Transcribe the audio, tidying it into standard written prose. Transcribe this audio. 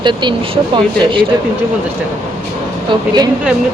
এটা 350 এটা 350 টাকা। ওকে। এটা কিন্তু এমনি।